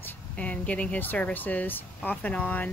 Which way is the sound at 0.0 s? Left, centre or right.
Left.